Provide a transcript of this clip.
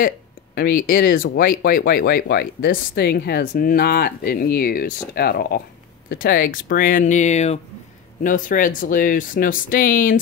I mean, it is white, white, white, white, white. This thing has not been used at all. The tag's brand new, no threads loose, no stains.